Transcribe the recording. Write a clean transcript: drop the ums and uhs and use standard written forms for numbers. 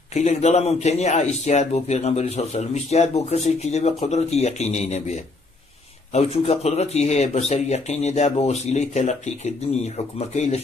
قیلێک دەڵێ ممتەنیعە ئیجتیهاد بۆ پێغەمبەری صلی الله علیه وسلم، ئیجتیهاد بۆ کەسێکی دەبێ قدرەتی یەقینەی نەبێ، ئەو چونکە قدرەتی هەیە بەسەر یەقینێدا بە وەسیلەی تەلەقیکردنی حکومەکەی لە.